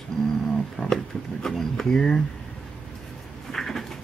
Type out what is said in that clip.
I'll probably put like one here.